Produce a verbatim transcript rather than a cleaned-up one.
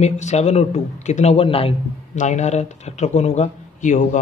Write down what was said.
Seven और to कितना हुआ, नाइन, नाइन आ रहा है, तो फैक्टर कौन होगा, ये होगा।